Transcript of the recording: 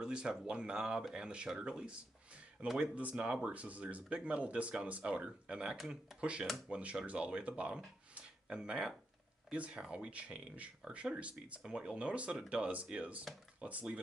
Really just have one knob and the shutter release. And the way that this knob works is there's a big metal disc on this outer, and that can push in when the shutter's all the way at the bottom. And that is how we change our shutter speeds. And what you'll notice that it does is, let's leave it.